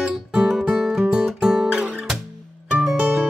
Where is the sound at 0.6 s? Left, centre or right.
Centre.